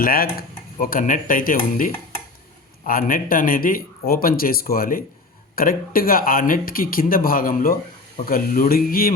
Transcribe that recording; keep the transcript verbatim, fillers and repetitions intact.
Black ఒక net అయితే ఉంది. ఆ నెట్ అనేది ఓపెన్ చేసుకోవాలి. కరెక్ట్గా ఆ నెట్కి కింద భాగంలో ఒక లుడిగి.